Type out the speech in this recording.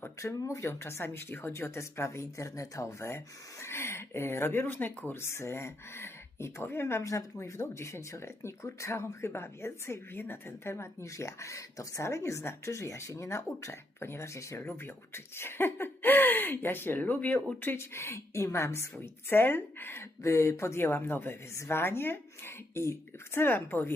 O czym mówią czasami, jeśli chodzi o te sprawy internetowe. Robię różne kursy i powiem Wam, że nawet mój wnuk 10-letni, kurczę, on chyba więcej wie na ten temat niż ja. To wcale nie znaczy, że ja się nie nauczę, ponieważ ja się lubię uczyć. Ja się lubię uczyć i mam swój cel, podjęłam nowe wyzwanie i chcę Wam powiedzieć,